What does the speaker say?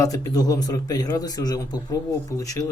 Під углом 45 градусів, вже вам попробував, получилось.